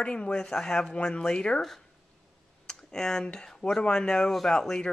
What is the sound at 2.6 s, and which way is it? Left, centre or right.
A man's voice, centre.